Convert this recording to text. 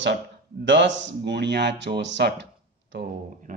10 ગુણ્યા 64. તો એનો